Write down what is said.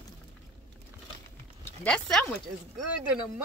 That sandwich is good than a